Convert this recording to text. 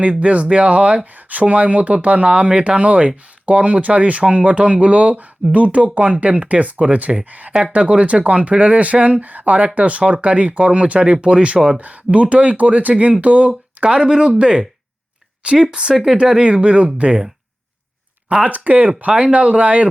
নির্দেশ দেওয়া হয়, সময় মতো তা না মেটানোয় কর্মচারী সংগঠনগুলো দুটো কন্টেম্পট কেস করেছে। একটা করেছে কনফেডারেশন আর একটা সরকারি কর্মচারী পরিষদ। দুটোই করেছে কিন্তু কার বিরুদ্ধে? চিফ সেক্রেটারির বিরুদ্ধে। আজকের ফাইনাল রায়ের।